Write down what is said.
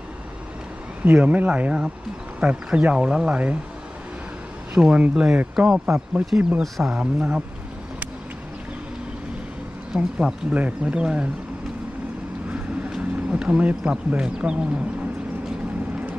เหยื่อไม่ไหลนะครับ แต่เขย่าแล้วไหล ส่วนเบรกก็ปรับไว้ที่เบอร์3นะครับ ต้องปรับเบรกไว้ด้วย เพราะถ้าไม่ปรับเบรกก็